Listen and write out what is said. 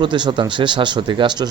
প্রতি শতাংশে 700 থেকে 800।